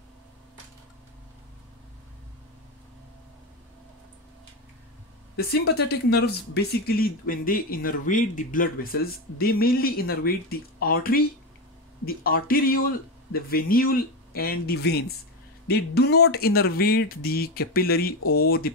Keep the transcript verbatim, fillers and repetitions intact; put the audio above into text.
The sympathetic nerves, basically, when they innervate the blood vessels, they mainly innervate the artery, the arteriole, the venule and the veins. They do not innervate the capillary or the